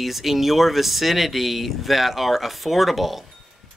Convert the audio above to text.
In your vicinity that are affordable.